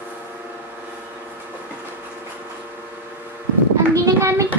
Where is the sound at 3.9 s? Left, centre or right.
Right.